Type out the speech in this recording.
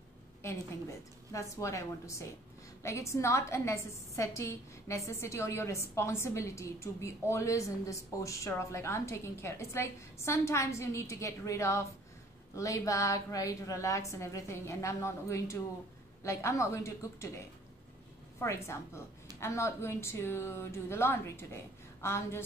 anything with. That's what I want to say. Like, it's not a necessity or your responsibility to be always in this posture of like, I'm taking care. It's like sometimes you need to get rid of, lay back, right, relax and everything. And I'm not going to cook today, for example. I'm not going to do the laundry today. I'm just